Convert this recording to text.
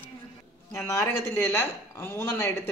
ഞാൻ നാരകത്തിന്റെ ഇല 3 എണ്ണം.